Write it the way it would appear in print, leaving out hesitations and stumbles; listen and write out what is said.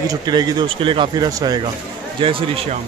की छुट्टी रहेगी तो उसके लिए काफ़ी रश रहेगा। जय श्री श्याम।